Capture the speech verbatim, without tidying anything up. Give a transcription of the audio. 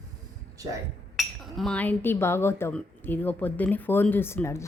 చాయ్. మా ఇంటి భాగవతం ఇదిగో పొద్దున్నే ఫోన్ చూస్తున్నాడు.